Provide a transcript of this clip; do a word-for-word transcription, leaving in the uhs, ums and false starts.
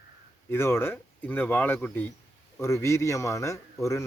இதோட இந்த வாழைக்குட்டி ஒரு வீரியமான ஒரு.